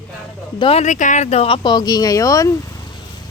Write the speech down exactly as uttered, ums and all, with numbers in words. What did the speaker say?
Don Ricardo, kapogi ngayon.